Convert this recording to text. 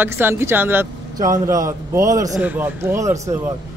पाकिस्तान की चांद रात। चांद रात, बहुत अरसे बाद, बहुत अरसे बाद।